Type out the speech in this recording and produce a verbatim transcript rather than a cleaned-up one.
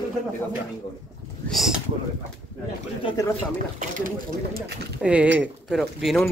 De Doflamingo. Mira, aquí otra terraza, mira, más de lujo, mira, mira. Eh, eh, pero vino un